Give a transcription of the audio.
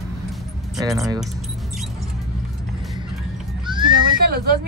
Miren, amigos. Y la vuelta a los dos.